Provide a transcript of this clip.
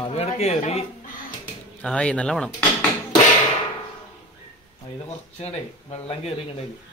ആയി, നല്ല മണം. ഇത് കുറച്ചുകൂടെ വെള്ളം കയറി.